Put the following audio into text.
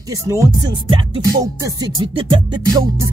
Dis nonsense, start to focus. Ek weet dit dat dit koud is.